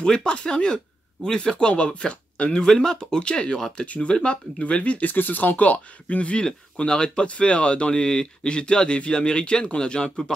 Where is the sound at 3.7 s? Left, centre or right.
Left.